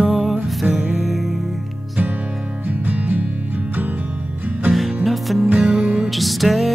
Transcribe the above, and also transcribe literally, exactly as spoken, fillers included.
Your face. Nothing new, just stay.